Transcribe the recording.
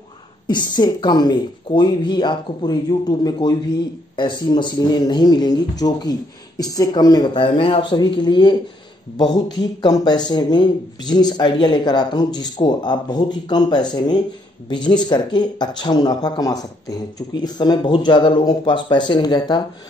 इससे कम में कोई भी आपको पूरे यूट्यूब में कोई भी ऐसी मशीनें नहीं मिलेंगी जो कि इससे कम में बताया। मैं आप सभी के लिए बहुत ही कम पैसे में बिजनेस आइडिया लेकर आता हूं, जिसको आप बहुत ही कम पैसे में बिजनेस करके अच्छा मुनाफा कमा सकते हैं। क्योंकि इस समय बहुत ज़्यादा लोगों के पास पैसे नहीं रहता।